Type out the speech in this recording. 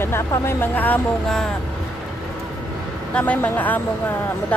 Na pa may mga amo nga.